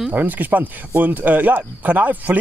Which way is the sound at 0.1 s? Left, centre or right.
Right.